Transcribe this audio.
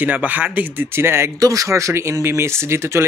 না বা hard disk দিচ্ছি না, একদম সরাসরি NVMe SSD-তে চলে।